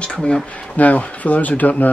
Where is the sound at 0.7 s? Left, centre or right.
Left.